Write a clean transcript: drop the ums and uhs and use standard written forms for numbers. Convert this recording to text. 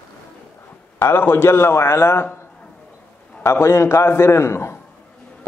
Ala ko jalla wa ala, a ko ɲiŋ kaafirinnu.